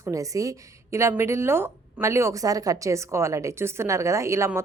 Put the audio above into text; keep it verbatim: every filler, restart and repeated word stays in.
చేసుకునేసి ఇలా మిడిల్లో మళ్ళీ ఒకసారి కట్ చేసుకోవాలండి. చూస్తున్నారు కదా, ఇలా మొత్తం.